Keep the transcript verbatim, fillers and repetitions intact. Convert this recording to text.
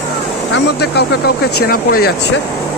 তার মধ্যে কাউকে কাউকে চেনা পড়ে যাচ্ছে।